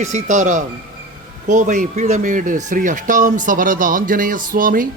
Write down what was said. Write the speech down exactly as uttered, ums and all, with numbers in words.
Sitaram. Kovai Peelamedu Sri அஷ்டாம்ச Varada Anjaneya Swami.